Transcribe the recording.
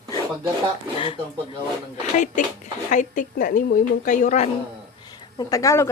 Paggata, ganito ang paggawa ng gata. High-tech, high-tech na nimo imong kayuran. Ang Tagalog.